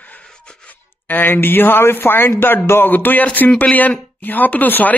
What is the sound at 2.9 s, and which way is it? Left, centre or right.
Speech, left.